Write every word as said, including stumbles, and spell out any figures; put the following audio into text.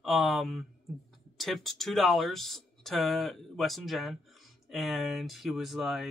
Um, tipped two dollars to Wes and Jen, and he was like,